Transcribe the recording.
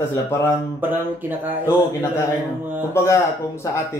Sila parang Parang kinakain. Oo, kinakain. Kumbaga, kung sa atin,